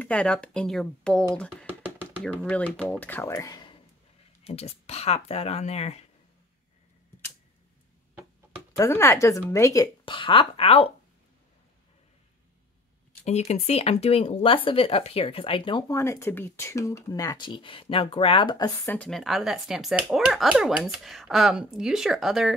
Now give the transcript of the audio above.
That up in your bold, your really bold color, and just pop that on there. Doesn't that just make it pop out? And you can see I'm doing less of it up here because I don't want it to be too matchy. Now grab a sentiment out of that stamp set or other ones. Use your other